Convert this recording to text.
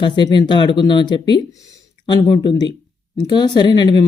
కాసేపు ఎంత ఆడుకుందాం అని చెప్పి అనుకుంటుంది. ఇంకా సరేనండి.